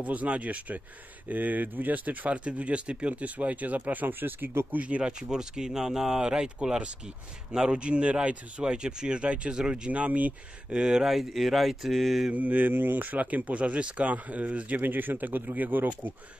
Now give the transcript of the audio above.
Znać jeszcze. 24, 25, słuchajcie, zapraszam wszystkich do Kuźni Raciborskiej na rajd kolarski, na rodzinny rajd, słuchajcie, przyjeżdżajcie z rodzinami, rajd szlakiem Pożarzyska z 92 roku.